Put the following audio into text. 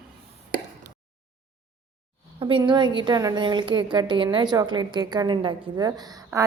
അപ്പോൾ ഇന്ന് വൈകിട്ടാണ് കേട്ടോ ഞങ്ങൾ കേക്ക് കട്ട് ചെയ്യുന്നത്. ചോക്ലേറ്റ് കേക്കാണ് ഉണ്ടാക്കിയത്.